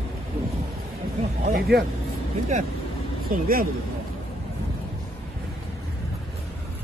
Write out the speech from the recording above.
挺好的，没电，没电，充电不就行了。